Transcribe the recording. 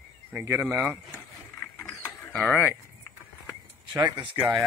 We're gonna get him out. All right, check this guy